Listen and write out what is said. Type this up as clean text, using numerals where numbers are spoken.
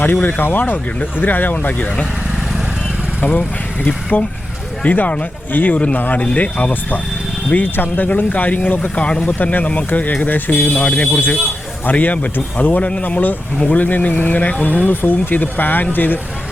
അടിപൊളി ഒരു കവാടമൊക്കെ ഉണ്ട്. ഇത് രാജാവ് ഉണ്ടാക്കിയതാണ്. അപ്പം ഇപ്പം ഇതാണ് ഈ ഒരു നാടിന്റെ അവസ്ഥ. അപ്പോൾ ഈ ചന്തകളും കാര്യങ്ങളൊക്കെ കാണുമ്പോൾ തന്നെ നമുക്ക് ഏകദേശം ഈ നാടിനെക്കുറിച്ച് അറിയാൻ പറ്റും. അതുപോലെ തന്നെ നമ്മൾ മുകളിൽ നിന്ന് ഇങ്ങനെ ഒന്ന് സൂം ചെയ്ത് പാൻ ചെയ്ത്